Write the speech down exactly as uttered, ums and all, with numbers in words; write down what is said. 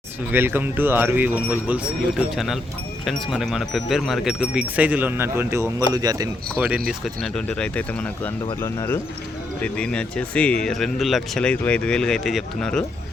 Welcome to R V Ongole Bulls YouTube channel. Friends, మరి మన పెబ్బేర్ మార్కెట్కు బిగ్ సైజులో ఉన్నటువంటి ఒంగోలు జాతి కోడిని తీసుకొచ్చినటువంటి రైతు అయితే మనకు అందుబాటులో ఉన్నారు. మరి దీన్ని వచ్చేసి రెండు లక్షల ఇరవై ఐదు వేలుగా అయితే చెప్తున్నారు.